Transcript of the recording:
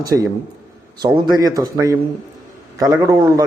യും സൗന്ദര്യ തൃഷ്ണയും കലകളോടുള്ള.